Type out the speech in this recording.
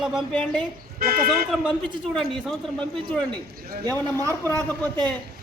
పంపించండి. ఒక సంవత్సరం పంపించి చూడండి, ఈ సంవత్సరం పంపించి చూడండి, ఏమన్నా మార్పు రాకపోతే.